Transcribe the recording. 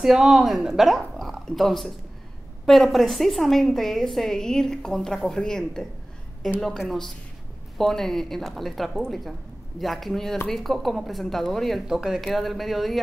¿Verdad? Entonces, pero precisamente ese ir contracorriente es lo que nos pone en la palestra pública. Yaqui Núñez del Risco como presentador y el toque de queda del mediodía.